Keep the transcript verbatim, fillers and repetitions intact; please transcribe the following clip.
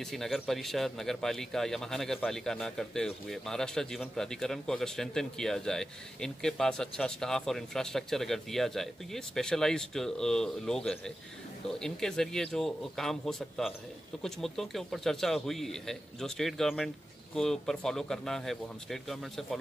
किसी नगर परिषद, नगर पालिका या महानगर पालिका ना करते हुए महाराष्ट्र जीवन प्राधिकरण को अगर स्ट्रेंथन किया जाए, इनके पास अच्छा स्टाफ और इंफ्रास्ट्रक्चर अगर दिया जाए, तो ये स्पेशलाइज्ड लोग हैं, तो इनके ज़रिए जो काम हो सकता है। तो कुछ मुद्दों के ऊपर चर्चा हुई है, जो स्टेट गवर्नमेंट को ऊपर फॉलो करना है वो हम स्टेट गवर्नमेंट से फॉलो।